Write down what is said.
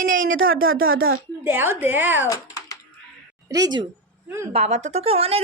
নে, এই নে, ধর ধর ধর ধর। দাও দাও। রিজু, বাবা তো তোকে অনেক।